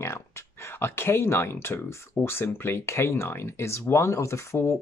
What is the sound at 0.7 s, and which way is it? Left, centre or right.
Speech, left.